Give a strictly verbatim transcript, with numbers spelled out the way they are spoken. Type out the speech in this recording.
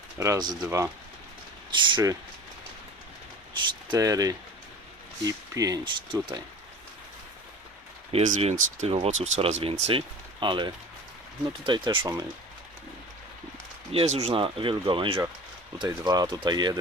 Raz, dwa, trzy, cztery i pięć tutaj. Jest więc tych owoców coraz więcej, ale no tutaj też mamy. Jest już na wielu gałęziach. Tutaj dwa, tutaj jeden.